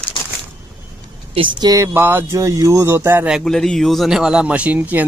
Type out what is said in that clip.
इसके बाद जो यूज़ होता है रेगुलरली यूज़ होने वाला मशीन के।